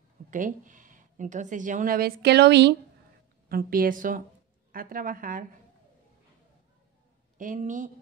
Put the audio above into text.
¿Ok? Entonces ya una vez que lo vi, empiezo a trabajar en mi